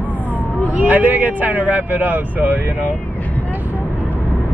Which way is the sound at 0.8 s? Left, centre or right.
Right.